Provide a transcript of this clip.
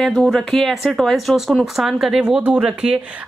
हैं दूर रखिए, ऐसे टॉयज़ जो उसको नुकसान करे वो दूर रखिए।